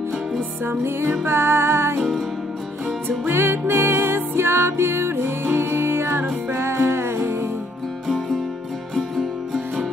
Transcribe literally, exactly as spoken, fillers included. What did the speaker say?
And some nearby to witness your beauty unafraid.